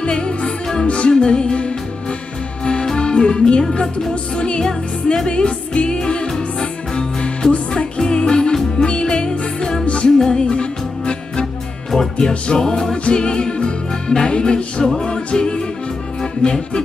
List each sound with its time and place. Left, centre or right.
0.1 s music: left
4.1 s music: left
4.6 s music: left
9.8 s music: left
10.1 s music: centre
10.4 s music: left
12.9 s music: left